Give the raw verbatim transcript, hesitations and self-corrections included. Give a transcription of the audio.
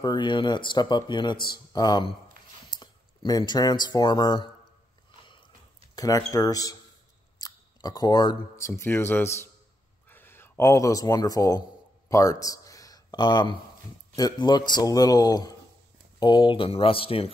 Unit, step-up units, um, main transformer, connectors, a cord, some fuses, all those wonderful parts. Um, it looks a little old and rusty and